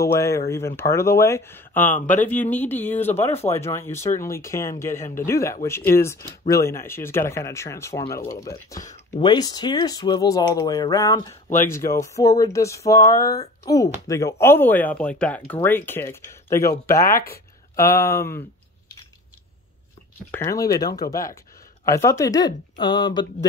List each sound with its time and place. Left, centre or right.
0.0 s speech: centre
17.1 s speech: left
17.7 s speech: centre
20.3 s speech: centre